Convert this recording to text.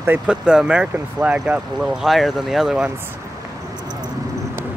They put the American flag up a little higher than the other ones.